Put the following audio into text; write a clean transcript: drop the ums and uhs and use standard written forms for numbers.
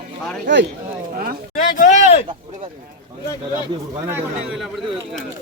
ஏய்.